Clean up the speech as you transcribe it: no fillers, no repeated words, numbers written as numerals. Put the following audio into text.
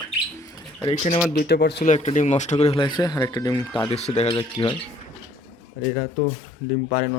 আর এইখানে আমার দুইটা পারছিল, একটা ডিম নষ্ট করে ফেলাইছে আর একটা ডিম তা দিচ্ছে, দেখা যাক কী হয়। আর এরা তো ডিম পারে।